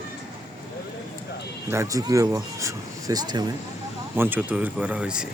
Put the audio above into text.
রাজকীয় সিস্টেমে মঞ্চ তৈরি করা হয়েছে।